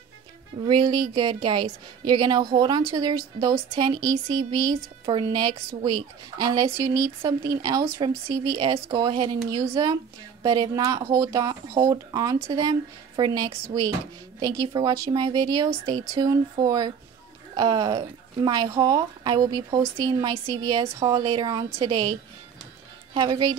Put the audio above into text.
Really good, guys. You're going to hold on to those 10 ECBs for next week. Unless you need something else from CVS, go ahead and use them. But if not, hold on to them for next week. Thank you for watching my video. Stay tuned for my haul. I will be posting my CVS haul later on today. Have a great day.